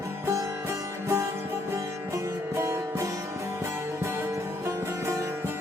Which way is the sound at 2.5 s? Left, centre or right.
Right.